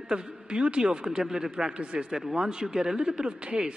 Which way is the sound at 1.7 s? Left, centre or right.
Right.